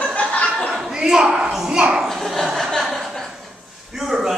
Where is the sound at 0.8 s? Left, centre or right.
Centre.